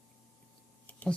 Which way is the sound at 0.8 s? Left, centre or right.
Left.